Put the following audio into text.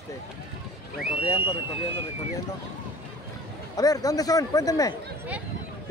Recorriendo, recorriendo, recorriendo. A ver, ¿dónde son? Cuéntenme.